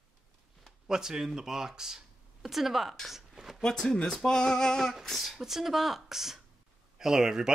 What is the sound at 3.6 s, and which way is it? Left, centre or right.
Speech, centre.